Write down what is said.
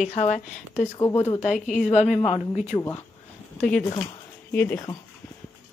देखा हुआ है, तो इसको बहुत होता है कि इस बार मैं मारूंगी चूहा। तो ये देखो, ये देखो।